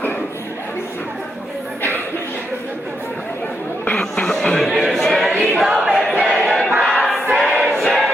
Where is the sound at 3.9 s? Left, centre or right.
Centre.